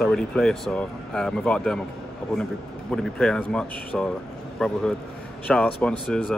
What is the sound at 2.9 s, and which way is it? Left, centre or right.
Speech, centre.